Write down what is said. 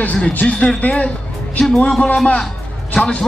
Çizdirdi. Şimdi uygulama çalışma.